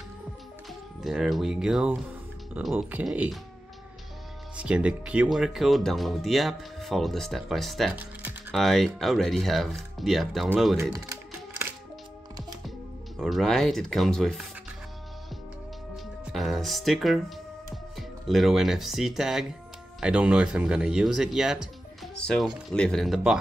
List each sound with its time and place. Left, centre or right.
1.0 s speech: centre
4.6 s speech: centre
13.2 s speech: centre
16.3 s speech: centre